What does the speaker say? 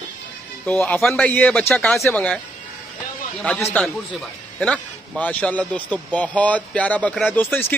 तो अफान भाई, ये बच्चा कहाँ से मंगाया? राजस्थान से भाई। है ना? माशाल्लाह दोस्तों, बहुत प्यारा बकरा है दोस्तों। इसकी।